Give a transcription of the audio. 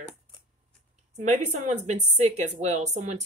Maybe someone's been sick as well. Someone